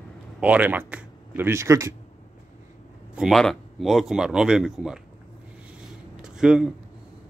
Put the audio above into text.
Оремак. Да видиш как е. Комара. Моя комар, новия ми комар. Тук.